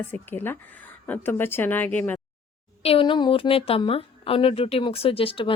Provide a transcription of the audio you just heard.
ಸಿಕ್ಕಿಲ್ಲ. ತುಂಬ ಚೆನ್ನಾಗಿ. ಇವನು ಮೂರನೇ ತಮ್ಮ. ಅವನು ಡ್ಯೂಟಿ ಮುಗಿಸು ಜಸ್ಟ್.